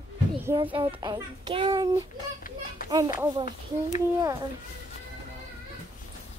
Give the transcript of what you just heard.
Here's it again, and over here.